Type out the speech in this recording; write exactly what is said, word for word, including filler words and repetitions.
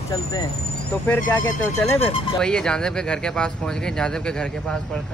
चलते हैं। तो फिर क्या कहते हो, चलें फिर? वही है, जहांज़ेब के घर के पास पहुंच गए। जहांज़ेब के घर के पास पर।